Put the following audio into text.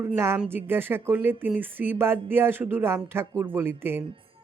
নাম জিজ্ঞাসা করলে তিনি শ্রী বাদ দিয়া শুধু রাম ঠাকুর বলিতেন।